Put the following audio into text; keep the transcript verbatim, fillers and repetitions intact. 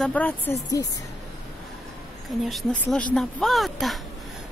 Забраться здесь, конечно, сложновато.